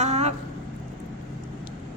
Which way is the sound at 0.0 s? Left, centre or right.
Right.